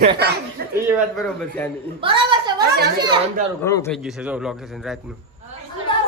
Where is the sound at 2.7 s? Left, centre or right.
Right.